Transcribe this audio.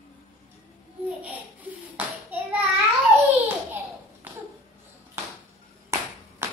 Bye.